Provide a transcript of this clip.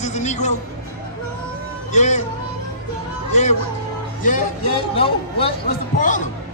Is a Negro? Yeah, no, what? What's the problem?